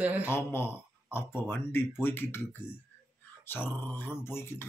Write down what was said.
ஆமா, அப்ப வண்டி போய்கிட்டு இருக்கு, சர்ன்னு போய்கிட்டு.